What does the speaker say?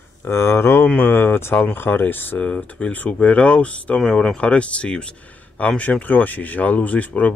რომ ცალ მხარეს თბილს უბერავს და მეორე მხარეს ცივს. ამ შემთხვევაში ჟალუზის.